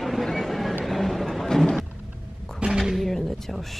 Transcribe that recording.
空无一人的教室。